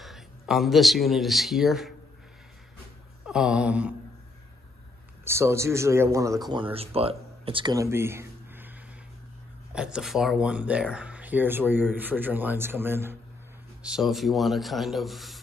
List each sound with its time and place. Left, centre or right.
0.0 s speech: centre
3.3 s speech: centre
5.2 s speech: centre
9.8 s speech: centre